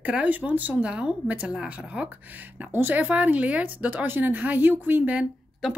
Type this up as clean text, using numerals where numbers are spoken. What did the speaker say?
Kruisbandsandaal met een lagere hak. Nou, onze ervaring leert dat als je een high heel queen bent, dan